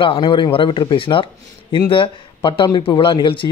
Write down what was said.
அனைவரையும் வரவேற்று பேசினார். இந்த பட்டமளிப்பு விழா நிகழ்ச்சி.